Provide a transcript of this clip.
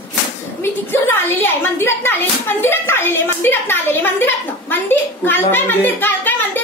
मी तिकडून आलेली आहे, मंदिरात आलेली, मंदिरात आलेली, मंदिरात आलेली, मंदिरात मंदिर काल काय मंदिर, काल काय मंदिर.